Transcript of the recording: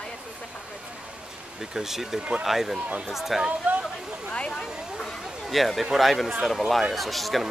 Because they put Ivan on his tag. Ivan? Yeah, they put Ivan instead of Elias, so she's gonna